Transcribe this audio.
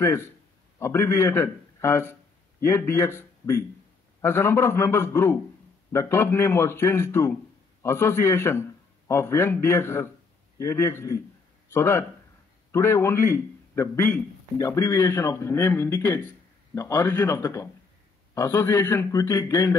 Race, abbreviated as ADXB. As the number of members grew, the club name was changed to Association of Young DXers, ADXB, so that today only the B in the abbreviation of the name indicates the origin of the club. The association quickly gained